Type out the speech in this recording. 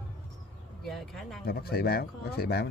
Giờ khả năng Là bác sĩ báo.